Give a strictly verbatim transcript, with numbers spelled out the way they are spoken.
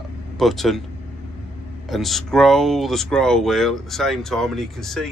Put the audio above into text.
Button and scroll the scroll wheel at the same time, and you can see.